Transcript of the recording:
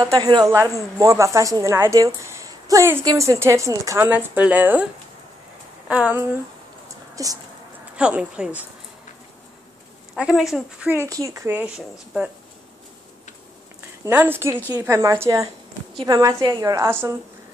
Out there who know a lot more about fashion than I do, please give me some tips in the comments below. Just help me, please. I can make some pretty cute creations, but none as cute as Cutie Pie Marzia. Cutie Pie Marzia, you're awesome.